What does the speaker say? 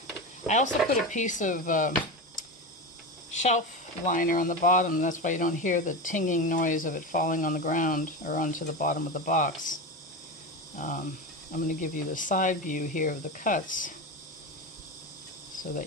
I also put a piece of shelf liner on the bottom. That's why you don't hear the tinging noise of it falling on the ground or onto the bottom of the box. I'm going to give you the side view here of the cuts so that